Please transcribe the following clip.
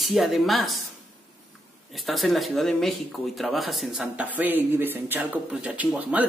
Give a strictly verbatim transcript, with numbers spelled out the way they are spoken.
Si además estás en la Ciudad de México y trabajas en Santa Fe y vives en Chalco, pues ya chingo a su madre.